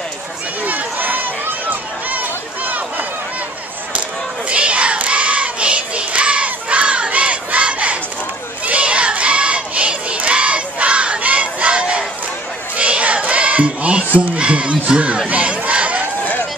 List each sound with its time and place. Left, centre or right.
0.7 s run: right
4.5 s child singing: right
8.6 s crowd: right
12.7 s child singing: right
15.2 s battle cry: right